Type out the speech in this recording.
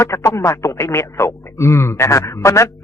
ก็จะต้องมาตรงไอ้เมียโศกเนี่ยนะฮะเพราะนั้น